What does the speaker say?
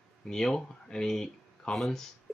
Neil, any comments?